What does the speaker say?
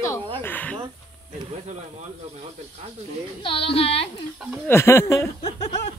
El hueso es lo mejor del caldo. No, don Adán.